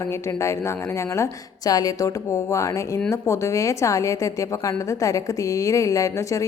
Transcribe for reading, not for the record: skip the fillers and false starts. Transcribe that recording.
ഇറങ്ങിയിട്ടുണ്ടായിരുന്നു. അങ്ങനെ ഞങ്ങൾ ചാലിയത്തോട്ട് പോവുകയാണ്. ഇന്ന് പൊതുവേ ചാലിയത്ത് എത്തിയപ്പോൾ കണ്ടത് തിരക്ക് തീരെ ഇല്ലായിരുന്നു. ചെറിയ.